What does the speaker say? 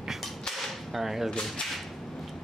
All right, that's good.